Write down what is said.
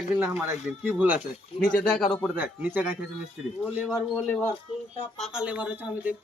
একদিন না আমার একদিন। কি ভুল আছে? নিচে দেখ আর উপরে দেখ, নিচে গাঁথেছে মিস্ত্রি। ও লেবার, ও লেবার, কোনটা পাকা লেবার হচ্ছে আমি দেখ।